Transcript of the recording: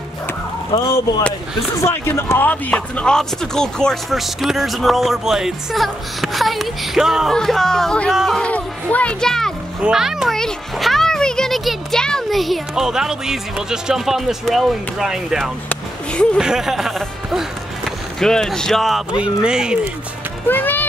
Oh boy, this is like an obby. It's an obstacle course for scooters and rollerblades. Go, go, go! Wait, Dad, what? I'm worried. How are we gonna get down the hill? Oh, that'll be easy. We'll just jump on this rail and grind down. Good job, we made it. We made